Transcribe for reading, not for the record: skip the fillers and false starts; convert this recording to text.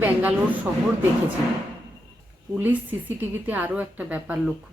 ব্যাঙ্গালোর শহর দেখেছে। পুলিশ সিসিটিভিতে আরও একটা ব্যাপার লক্ষ্য।